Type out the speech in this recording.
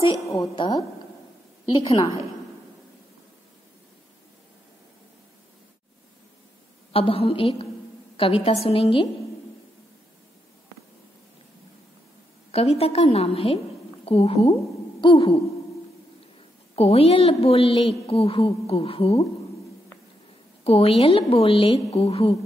से ओ तक लिखना है। अब हम एक कविता सुनेंगे। कविता का नाम है कुहू कुहू। कोयल बोले कुहू कुहू, कोयल बोले कुहू।